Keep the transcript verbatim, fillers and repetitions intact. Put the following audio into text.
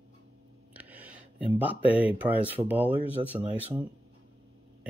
Mbappe, Prize Footballers. That's a nice one.